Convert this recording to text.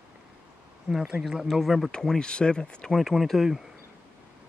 And I think it's like November 27th, 2022.